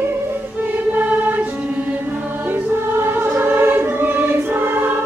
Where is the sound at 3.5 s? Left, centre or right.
Right.